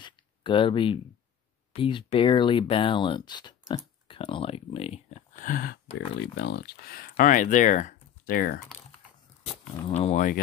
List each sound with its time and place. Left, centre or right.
0.0 s a sound: left
1.7 s speech: left
9.4 s speech: left